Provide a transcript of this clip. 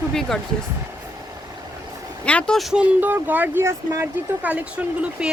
খুবই গর্জিয়াস, এত সুন্দর গর্জিয়াস মার্জিত কালেকশনগুলো পেয়ে।